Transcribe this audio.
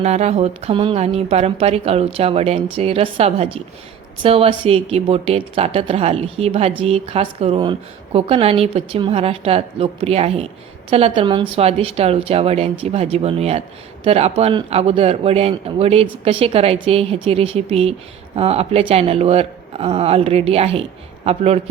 आहोत खमंग आणि पारंपरिक अळूच्या वड्यांची रस्सा भाजी. चव अशी की बोटे चाटत राहाल. ही भाजी खास करून कोकण आणि पश्चिम महाराष्ट्रात लोकप्रिय आहे. चला तर मग स्वादिष्ट अळूच्या वड्यांची भाजी बनवूयात. तर आपण अगोदर वडे कसे करायचे ह्याची रेसिपी आपल्या चॅनलवर ऑलरेडी आहे, अपलोड.